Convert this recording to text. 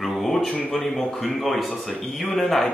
그리고 충분히 뭐 근거 있었어요. 이유는.